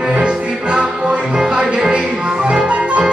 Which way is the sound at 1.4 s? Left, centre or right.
Centre.